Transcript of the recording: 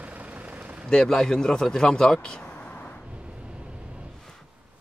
Det blei 135, takk.